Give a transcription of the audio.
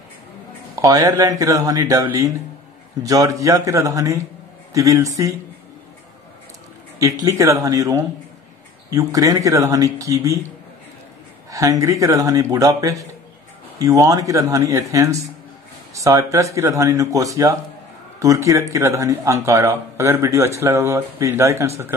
Ireland की राजधानी Dublin, Georgia की राजधानी तिबिलिसी, इटली की राजधानी रोम, यूक्रेन की राजधानी कीवी, हंगरी की राजधानी बुडापेस्ट, युआन की राजधानी एथेंस, साइप्रस की राजधानी निकोसिया, तुर्की की राजधानी अंकारा। अगर वीडियो अच्छा लगा होगा तो please like and subscribe.